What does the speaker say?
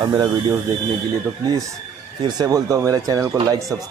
और मेरा वीडियोस देखने के लिए। तो प्लीज़ फिर से बोलता हूँ, मेरा चैनल को लाइक सब्सक्राइब।